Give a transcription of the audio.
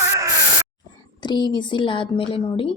3 whistle ಆದಮೇಲೆ ನೋಡಿ.